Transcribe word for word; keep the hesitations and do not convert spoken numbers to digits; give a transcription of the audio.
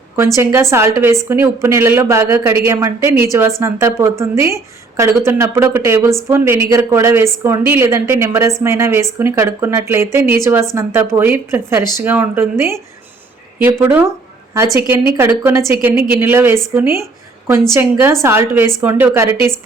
కొంచెంగా సాల్ట్ వేసుకుని ఉప్పు నీళ్ళలో బాగా కడిగామంటే నీచు వాసన అంతా పోతుంది. కడుగుతున్నప్పుడు ఒక table spoon vinegar కూడా వేసుకోండి, లేదంటే నిమ్మరసమైనా వేసుకుని కడుక్కున్నట్లయితే నీచు వాసన అంతా పోయి ఫ్రెష్గా ఉంటుంది. ఇప్పుడు ఆ చికెన్ని, కడుక్కున్న చికెన్ని గిన్నెలో వేసుకుని కొంచెంగా సాల్ట్ వేసుకోండి, ఒక అర టీ.